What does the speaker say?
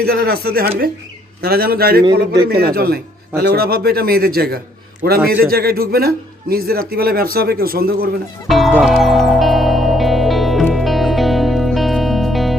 যারা রাস্তাতে হাঁটবে তারা যেন ডাইরেক্ট ফলো করে মেয়েরা জল নেই, তাহলে ওরা ভাববে এটা মেয়েদের জায়গা, ওরা মেয়েদের জায়গায় ঢুকবে না, নিজেদের রাত্রিবেলায় ব্যবসা হবে, কেউ সন্দেহ করবে না। বাহ।